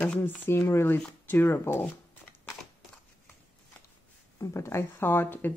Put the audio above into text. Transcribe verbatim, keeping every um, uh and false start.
Doesn't seem really durable. But I thought it.